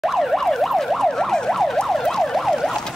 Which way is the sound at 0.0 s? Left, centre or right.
Centre.